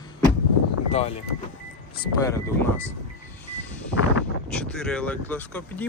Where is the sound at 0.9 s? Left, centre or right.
Centre.